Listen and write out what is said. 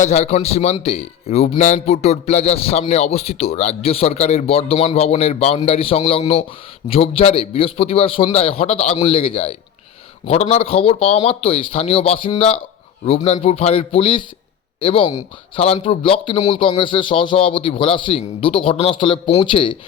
ঝাড়খণ্ড সীমান্তে রূপনারায়ণপুর টোল প্লাজার সামনে অবস্থিত রাজ্য সরকারের বর্ধমান ভবনের বাউন্ডারি সংলগ্ন ঝোপঝাড়ে বৃহস্পতিবার সন্ধ্যায় হঠাৎ আগুন লেগে যায়। ঘটনার খবর পাওয়া মাত্রই স্থানীয় বাসিন্দা, রূপনারায়ণপুর ফাঁড়ির পুলিশ এবং সালানপুর ব্লক তৃণমূল কংগ্রেসের সহসভাপতি ভোলা সিং দ্রুত ঘটনাস্থলে পৌঁছে।